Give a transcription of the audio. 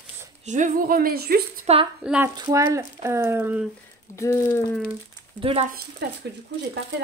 Je vous remets juste pas la toile de la fille parce que du coup, j'ai pas fait.